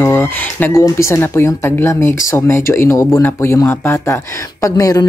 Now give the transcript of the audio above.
Nag-uumpisa na po yung taglamig, so medyo inuubo na po yung mga bata. Pag meron